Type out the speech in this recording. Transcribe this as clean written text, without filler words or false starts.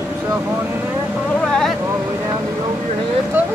Yourself on in there. All right. All the way down to over your head.